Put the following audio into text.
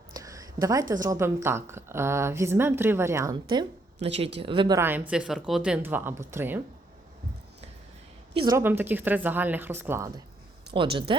Давайте зробимо так. Візьмемо три варіанти. Значить, вибираємо циферку 1, 2 або 3. І зробимо таких три загальних розклади. Отже, де